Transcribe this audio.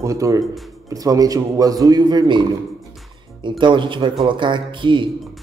Corretor, principalmente o azul e o vermelho. Então a gente vai colocar aqui.